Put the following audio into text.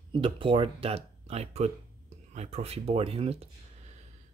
The port that I put my Proffieboard in it.